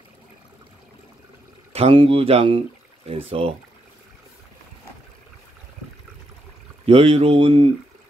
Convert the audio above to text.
당구장에서 여유로운.